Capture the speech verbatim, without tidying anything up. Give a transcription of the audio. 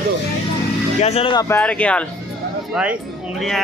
कैसे लगा पैर के हाल? भाई उंगलियां।